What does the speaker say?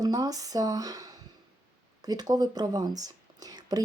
У нас квітковий прованс.